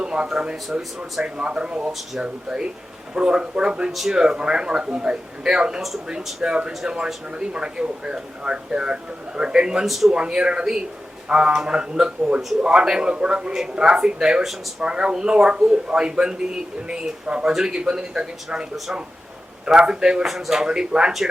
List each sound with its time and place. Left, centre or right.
0.0 s a sound: centre
0.8 s speech: centre
1.2 s a man's voice: centre
3.9 s speech: centre
4.2 s speech: centre
9.8 s speech: centre
10.1 s a man's voice: centre